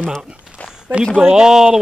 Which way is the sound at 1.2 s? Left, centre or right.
Centre.